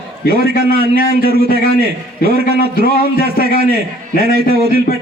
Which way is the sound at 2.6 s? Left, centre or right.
Left.